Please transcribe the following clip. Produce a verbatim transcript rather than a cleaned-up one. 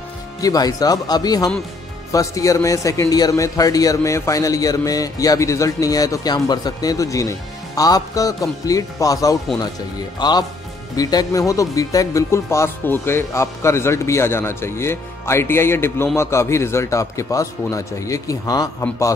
कि भाई साहब अभी हम फर्स्ट ईयर में, सेकंड ईयर में, थर्ड ईयर में, फाइनल ईयर में, या अभी रिजल्ट नहीं आया तो क्या हम भर सकते हैं? तो जी नहीं, आपका complete pass out होना चाहिए। आप बीटेक में हो तो बीटेक बिल्कुल पास होकर आपका रिजल्ट भी आ जाना चाहिए। I T I या डिप्लोमा का भी रिजल्ट आपके पास होना चाहिए कि हाँ हम पास।